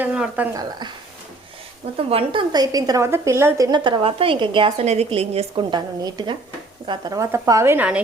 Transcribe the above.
అర్థం కాల. మొత్తం వంట అంతా అయిపోయిన తర్వాత, పిల్లలు తిన్న తర్వాత ఇంకా గ్యాస్ అనేది క్లీన్ చేసుకుంటాను నీట్గా. ఇంకా తర్వాత పావే నానే.